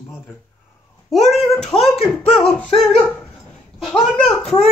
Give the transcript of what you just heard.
Mother. What are you talking about, Santa? I'm not crazy.